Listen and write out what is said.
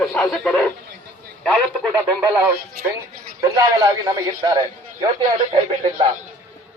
ಶಾಸಕರು ಯಾವತ್ತೂ ಕೂಡ ಬೆಂಗಾವಲಾಗಿ ನಮಗಿದ್ದಾರೆ. ಇವತ್ತು ಅವರು ಕೈ ಬಿಟ್ಟಿಲ್ಲ.